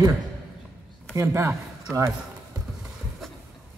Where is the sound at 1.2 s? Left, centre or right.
Right.